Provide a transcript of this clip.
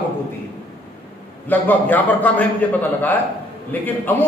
होती है लगभग, यहाँ पर कम है मुझे पता लगा है, लेकिन अमूमन।